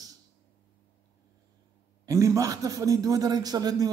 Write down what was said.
En die magte van die doderyk sal dit nie.